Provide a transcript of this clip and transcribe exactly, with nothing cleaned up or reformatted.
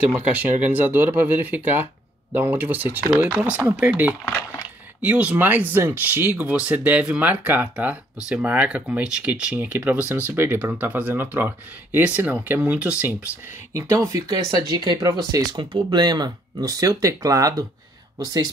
Tem uma caixinha organizadora para verificar da onde você tirou e para você não perder. E os mais antigos você deve marcar, tá? Você marca com uma etiquetinha aqui para você não se perder, para não estar fazendo a troca. Esse não, que é muito simples. Então fica essa dica aí para vocês. Com problema no seu teclado, vocês